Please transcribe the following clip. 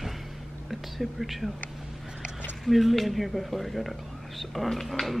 It's super chill. I'm usually in here before I go to class on